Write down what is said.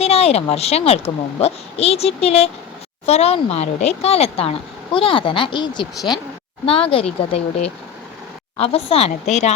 10,000 വർഷങ്ങൾക്ക് മുമ്പ് ഈജിപ്തിലെ ഫറോവന്മാരുടെ കാലത്താണ്. പുരാതന ഈജിപ്ഷ്യൻ നാഗരികതയുടെ അവസാനത്തെ.